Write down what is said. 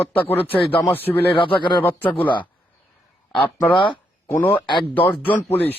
হত্যা করেছে এই জামাত শিবিরের রাজাকারের বাচ্চাগুলা। আপনারা কোনো এক 10 জন পুলিশ।